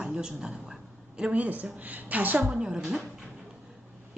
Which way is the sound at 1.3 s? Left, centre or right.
Right.